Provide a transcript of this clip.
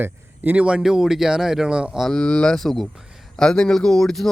ഇനി വണ്ടി ഓടിക്കാനായിട്ടാണ് നല്ല സുഖം. അത് നിങ്ങൾക്ക് ഓടിച്ച്.